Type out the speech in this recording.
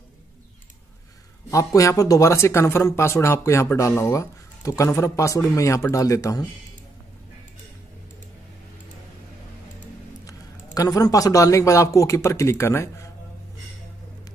आपको यहाँ पर दोबारा से कन्फर्म पासवर्ड आपको यहाँ पर डालना होगा। तो कन्फर्म पासवर्ड मैं यहाँ पर डाल देता हूँ। कन्फर्म पासवर्ड डालने के बाद आपको ओके पर क्लिक करना है।